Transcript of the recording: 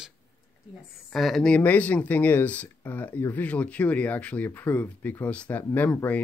Yes. And the amazing thing is, your visual acuity actually improved because that membrane.